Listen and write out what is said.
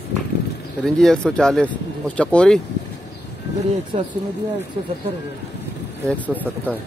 रिंजी 140। और चकोरी? अगर ये 180 में दिया, 170 हो गया। 170।